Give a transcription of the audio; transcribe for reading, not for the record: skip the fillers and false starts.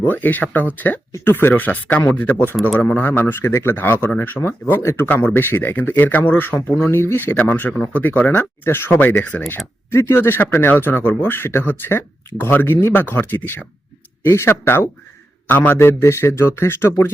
এই সাপটা হচ্ছে একটু ফেরোসাস, কামড় দিতে পছন্দ করে মনে হয়, মানুষকে দেখলে ধাওয়া করে অনেক সময় এবং একটু কামড় বেশি দেয়, কিন্তু এর কামড়ও সম্পূর্ণ নির্বিষ, এটা মানুষের কোনো ক্ষতি করে না, এটা সবাই দেখছেন এই সাপ। তৃতীয় যে সাপটা নিয়ে আলোচনা করব সেটা হচ্ছে ঘরগিন্নি বা ঘরচিতি সাপ। এই সাপটাও আমাদের দেশে যথেষ্ট পরিচিত।